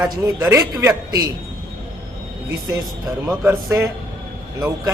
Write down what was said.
સમાજની દરેક વ્યક્તિ વિશેષ ધર્મ કરશે, નૌકા.